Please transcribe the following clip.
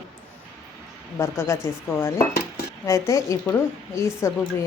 బరకగా చేసుకోవాలి. అయితే ఇప్పుడు ఈ సగ్గు బియ్యం.